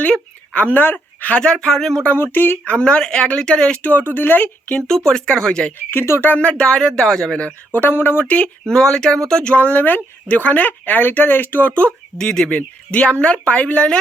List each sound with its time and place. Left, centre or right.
0.5 s speech: left
1.6 s speech: centre
2.1 s speech: left
2.6 s speech: left
3.8 s speech: left
5.0 s speech: centre
5.9 s speech: left
6.4 s speech: centre
7.7 s speech: left
8.7 s speech: centre
9.4 s speech: left
12.1 s speech: centre